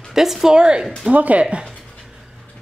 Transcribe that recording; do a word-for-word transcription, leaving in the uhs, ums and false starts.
This floor, look at.